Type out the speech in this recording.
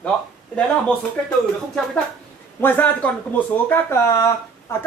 Đó, thì đấy là một số cái từ nó không theo quy tắc. Ngoài ra thì còn có một số các.